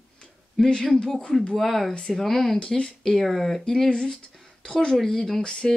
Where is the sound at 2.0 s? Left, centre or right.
Centre.